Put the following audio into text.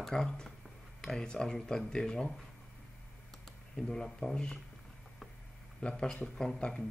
Carte هاي تاجوتات déjà. نحيدو la page ال contact.